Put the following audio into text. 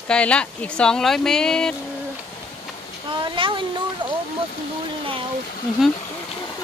ใกล้ละอีก200 เมตร Oh, now it's noon, almost noon now. อือฮึ